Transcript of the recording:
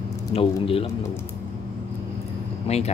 Nù cũng dữ lắm, nù mấy.